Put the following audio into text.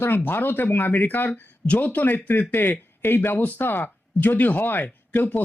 সুতরাং ভারত এবং আমেরিকার যৌথ নেতৃত্বে এই ব্যবস্থা যদি হয়, কেউ।